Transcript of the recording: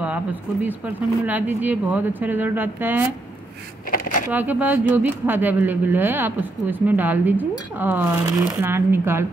आप उसको 20% मिला दीजिए, बहुत अच्छा रिजल्ट आता है। तो आपके पास जो भी खाद अवेलेबल है आप उसको इसमें डाल दीजिए और ये प्लांट निकाल।